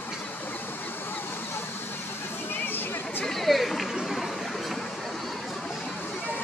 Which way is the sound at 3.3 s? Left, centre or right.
Centre.